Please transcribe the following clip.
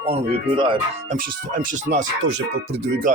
Он выбирает М16 тоже продвигает.